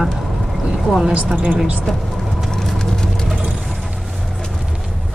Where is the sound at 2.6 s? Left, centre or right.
Centre.